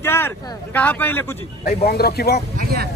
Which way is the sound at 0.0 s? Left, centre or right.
Centre.